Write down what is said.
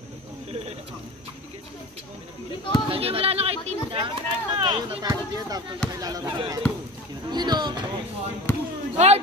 Sige, wala na kay tinda. Kayo natalo diyan, dapat na kayo lalaro ng hapon. You know. Ay!